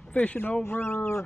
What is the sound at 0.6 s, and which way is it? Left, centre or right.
Speech, left.